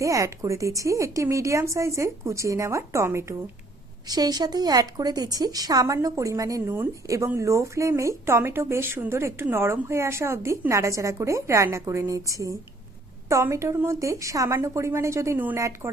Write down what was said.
Add করে দিচ্ছি একটি মিডিয়াম সাইজের কুচিয়ে নেওয়া টমেটো। সেই সাথেই অ্যাড করে দিচ্ছি সামান্য পরিমাণে নুন এবং লো ফ্লেমেই টমেটো বেশ সুন্দর একটু নরম হয়ে আসা অবধি নাড়াচাড়া করে রান্না করে নিচ্ছি। টমেটোর মধ্যে সামান্য পরিমাণে যদি নুন অ্যাড করা